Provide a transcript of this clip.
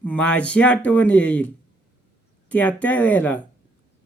माझी आठवण येईल त्या त्या वेळेला.